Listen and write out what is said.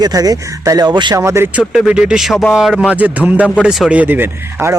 থাকে তাহলে অবশ্যই আমাদের এই ছোট্ট ভিডিওটি সবার মাঝে ধুমধাম করে ছড়িয়ে দিবেন। আর।